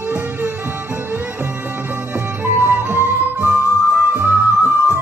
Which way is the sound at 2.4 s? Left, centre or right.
Right.